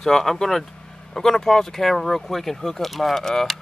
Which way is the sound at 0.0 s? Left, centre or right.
Centre.